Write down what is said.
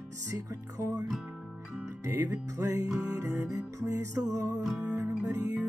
Secret chord that David played and it pleased the Lord, but you.